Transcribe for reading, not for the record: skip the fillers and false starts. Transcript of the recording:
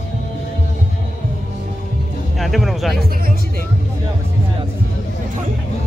Nanti menungso.